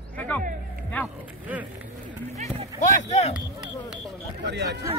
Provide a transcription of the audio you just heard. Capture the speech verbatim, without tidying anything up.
Let go. Now. Watch down.